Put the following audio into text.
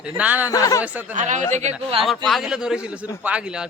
না না না, বউয়ের সাথে না, বউয়ের সাথে আর আমি দেখে না। খুব আমার পা গিলা ধরেছিল, শুধু পা গিলা। আর।